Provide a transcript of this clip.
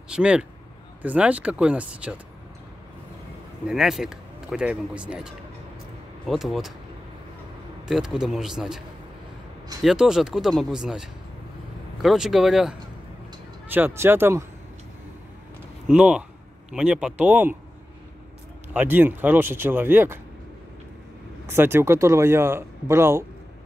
Шмель, ты знаешь, какой у нас чат? Да нафиг, откуда я могу знать? Вот-вот. Ты откуда можешь знать? Я тоже откуда могу знать? Короче говоря, чат чатом. Но мне потом один хороший человек, кстати, у которого я брал.